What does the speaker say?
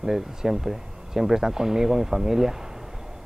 Siempre, siempre están conmigo, mi familia.